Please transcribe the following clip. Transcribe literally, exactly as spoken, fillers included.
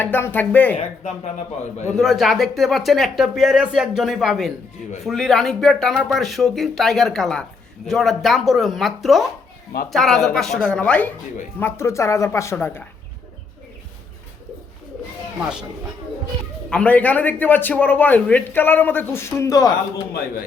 একদম থাকবে। একদম টানা পাওয়ার ভাই। বন্ধুরা, যা দেখতে পাচ্ছেন একটা পেয়ারে আছে, একজনই পাবেন। জি ভাই। Fully running pair, টানা পায়ের shocking tiger colour, জোড়ার দাম পড়বে মাত্র চার হাজার পাঁচশো টাকা না ভাই? জি ভাই। মাত্র চার হাজার পাঁচশো টাকা। মাশাল্লাহ। আমরা এখানে দেখতে পাচ্ছি বড় ভাই, রেড কালারের মধ্যে খুব সুন্দর। লাল বোম্বাই ভাই।